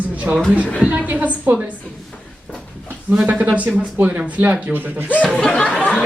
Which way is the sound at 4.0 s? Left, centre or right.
Right.